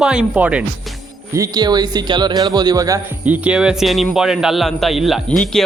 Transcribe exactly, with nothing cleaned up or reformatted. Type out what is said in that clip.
Important. E K Y C ಕೆಲವರು ಹೇಳ್ಬೋದು ಇವಾಗ E K Y C ಏನು ಇಂಪಾರ್ಟೆಂಟ್ ಅಲ್ಲ ಅಂತ. ಇಲ್ಲ, ಇ ಕೆ.